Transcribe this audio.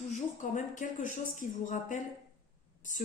Toujours quand même quelque chose qui vous rappelle ce